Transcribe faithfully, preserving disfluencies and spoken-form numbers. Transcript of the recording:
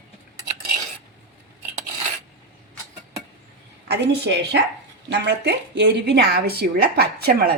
അതിനുശേഷം നമ്മൾക്ക് എരിവിനാവശ്യമുള്ള പച്ചമുളക്.